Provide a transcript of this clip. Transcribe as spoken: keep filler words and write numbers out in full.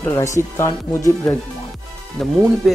ரஷீத் கான், முஜிப் ரஹ்மான் இந்த மூணு பேர்.